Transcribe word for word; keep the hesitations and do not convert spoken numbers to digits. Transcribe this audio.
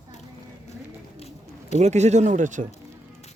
এগুলো কিসের জন্য উঠেছ?